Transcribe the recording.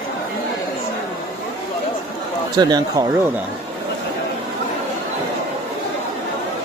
这边烤肉的。